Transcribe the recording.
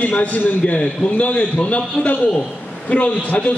마시는 게 건강에 더 나쁘다고 그런 자주.